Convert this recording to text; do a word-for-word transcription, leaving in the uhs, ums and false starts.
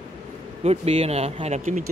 Root beer nè, hai đồng chín mươi chín.